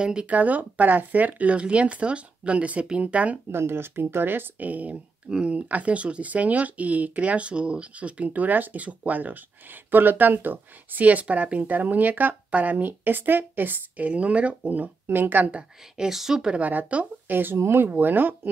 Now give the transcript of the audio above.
Indicado para hacer los lienzos donde se pintan, donde los pintores hacen sus diseños y crean sus pinturas y sus cuadros. Por lo tanto, si es para pintar muñeca, para mí este es el número 1. Me encanta. Es súper barato, es muy bueno.